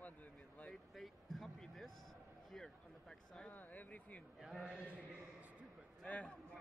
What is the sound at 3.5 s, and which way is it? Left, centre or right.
Speech, left.